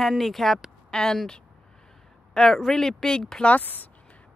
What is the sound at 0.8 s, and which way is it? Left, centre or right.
Speech, centre.